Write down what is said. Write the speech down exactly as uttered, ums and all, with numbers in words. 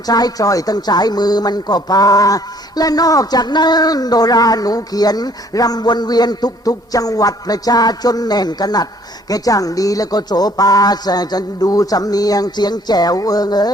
ใช้จอยทั้งสายมือมันก็พา และนอกจากนั้นโดราหนูเขียนรำวนเวียนทุกๆจังหวัดประชาชนแน่นขนาดแกจ้างดีแล้วก็โสภาจะดูสำเนียงเสียงแจ๋วเอิงเอ